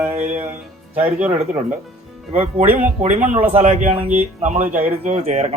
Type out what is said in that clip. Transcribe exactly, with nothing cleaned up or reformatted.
ചകിരിച്ചോറ് എടുത്തിട്ടുണ്ട്. ഇപ്പോൾ പൊടി പൊടിമണ്ണുള്ള സ്ഥലമൊക്കെ ആണെങ്കിൽ നമ്മൾ ചകിരിച്ചോറ് ചേർക്കണം.